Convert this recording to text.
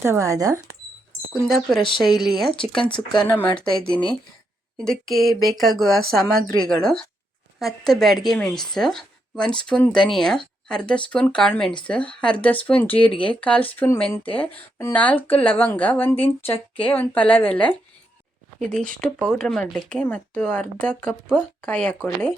ವಾದ ಕುಂದಾಪುರ ಶೈಲಿಯ ಚಿಕನ್ ಸುಕ್ಕನ ಮಾಡ್ತಾಯಿದ್ದೀನಿ. ಇದಕ್ಕೆ ಬೇಕಾಗುವ ಸಾಮಗ್ರಿಗಳು: 10 ಬ್ಯಾಡಗಿ ಮೆಣಸು, 1 ಸ್ಪೂನ್ ಧನಿಯಾ, ಅರ್ಧ ಸ್ಪೂನ್ ಕಾಳುಮೆಣಸು, ಅರ್ಧ ಸ್ಪೂನ್ ಜೀರಿಗೆ, ಕಾಲು ಸ್ಪೂನ್ ಮೆಂತ್ಯ, 4 ಲವಂಗ, 1 ಇಂಚ್ ಚಕ್ಕೆ, ಒಂದು ಪಲಾವ್ ಎಲೆ. ಇದಿಷ್ಟು ಪೌಡ್ರ್ ಮಾಡಲಿಕ್ಕೆ ಮತ್ತು ಅರ್ಧ ಕಪ್ ಕಾಯಿ ಹಾಕ್ಕೊಳ್ಳಿ.